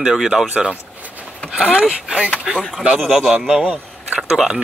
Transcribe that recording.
근데 여기 나올 사람. 나도 안 나와. 각도가 안.